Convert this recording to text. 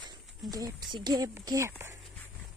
Gap si gap, gap.